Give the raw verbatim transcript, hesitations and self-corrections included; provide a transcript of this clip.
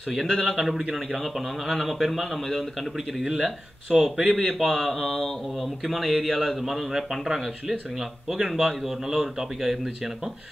So எந்த இதெல்லாம் கண்டுபிடிக்கணும்னு நினைக்கிறாங்க பண்ணுவாங்க. ஆனால் நம்ம பெரும்பாலும் நம்ம இதை வந்து கண்டுபிடிக்கிறது இல்லை. ஸோ பெரிய பெரிய பா முக்கியமான ஏரியாவில் இது மாதிரி நிறையா பண்ணுறாங்க ஆக்சுவலி, சரிங்களா? ஓகே நண்பா, இது ஒரு நல்ல ஒரு டாப்பிக்காக இருந்துச்சு எனக்கும்.